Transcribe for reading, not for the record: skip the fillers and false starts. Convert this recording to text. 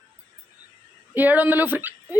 700 free.